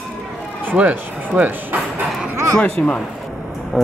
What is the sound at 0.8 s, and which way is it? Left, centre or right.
Speech, right.